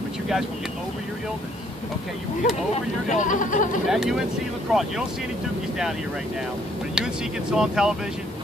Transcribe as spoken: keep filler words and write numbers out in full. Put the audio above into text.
But you guys will get over your illness. Okay, you will get over your illness. That U N C lacrosse, you don't see any Dukies down here right now. When U N C gets on television,